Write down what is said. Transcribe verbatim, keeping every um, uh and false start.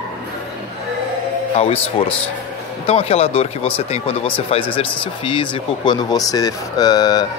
Ao esforço. Então aquela dor que você tem quando você faz exercício físico, quando você uh,